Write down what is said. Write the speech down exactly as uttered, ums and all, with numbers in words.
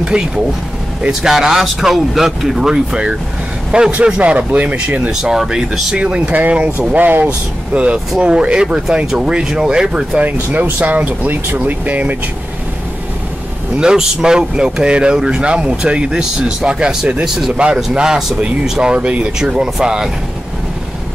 People. It's got ice cold ducted roof air. Folks, there's not a blemish in this R V. The ceiling panels, the walls, the floor, everything's original. Everything's no signs of leaks or leak damage. No smoke, no pet odors. And I'm gonna tell you, this is, like I said, this is about as nice of a used R V that you're gonna find.